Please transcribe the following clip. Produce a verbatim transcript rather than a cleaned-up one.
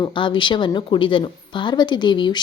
ಆ ವಿಷವನ್ನು ಕುಡಿದನು. ಪಾರ್ವತಿ ದೇವಿಯು.